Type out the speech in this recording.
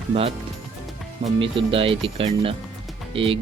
भात. मम्मीसुद्धा आहे तिकडनं. एक.